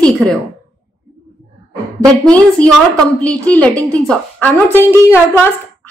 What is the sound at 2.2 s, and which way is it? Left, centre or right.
A woman's voice, centre.